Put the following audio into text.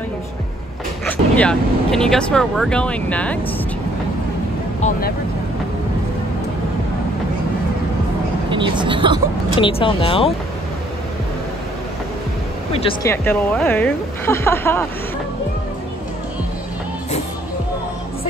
Yeah. Can you guess where we're going next? I'll never tell. Can you tell? Can you tell now? We just can't get away. It's